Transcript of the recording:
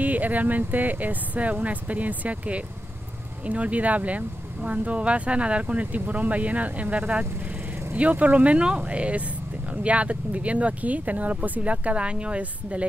Y realmente es una experiencia que inolvidable. Cuando vas a nadar con el tiburón ballena, en verdad, yo por lo menos ya viviendo aquí, teniendo la posibilidad cada año es de ley.